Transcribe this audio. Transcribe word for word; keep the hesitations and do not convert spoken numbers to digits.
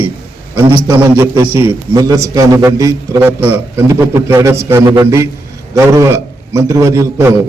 అందిస్తామని చెప్పేసి మిల్లర్స్ కానివ్వండి, తర్వాత కందిపప్పు ట్రేడర్స్ కానివ్వండి, గౌరవ మంత్రివర్యులతో.